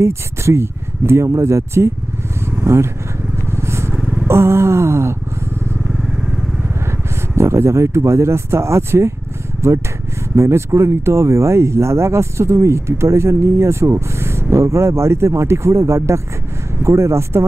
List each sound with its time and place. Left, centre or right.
0.0 s speech: right
3.5 s vehicle: right
4.0 s vehicle: centre
4.3 s speech: right
7.3 s speech: right
10.3 s speech: right